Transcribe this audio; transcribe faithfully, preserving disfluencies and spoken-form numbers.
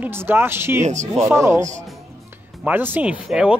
Do desgaste do Esse farol, farol. Mas assim, é